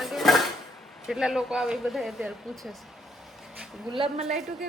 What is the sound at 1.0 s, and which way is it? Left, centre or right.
Speech, centre.